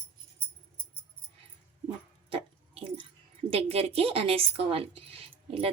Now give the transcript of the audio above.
మొత్తం ఇలా దగ్గరికి అనేసుకోవాలి. ఇలా.